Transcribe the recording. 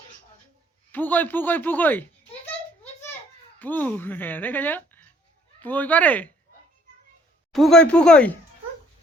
পু কই, পু কই, পু কই, পু? হ্যাঁ, দেখে যা, পু ওই পারে। পু কই, পু কই?